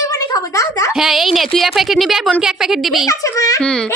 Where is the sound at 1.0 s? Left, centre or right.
Centre.